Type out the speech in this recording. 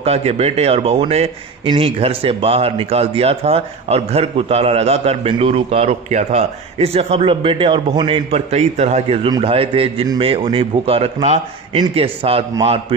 के बेटे और बहू ने इन्हीं घर से बाहर निकाल दिया था और घर को ताला लगाकर बेंगलुरु का रुख किया था। इससे कबल बेटे और बहू ने इन पर कई तरह के जुल्म ढाए थे, जिनमें उन्हें भूखा रखना, इनके साथ मारपीट।